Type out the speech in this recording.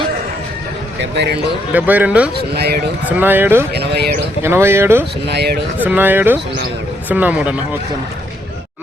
72. 72. 07. 07. 87. 87. 07. 07. 03. 03 అన్న. ఓకే అన్న.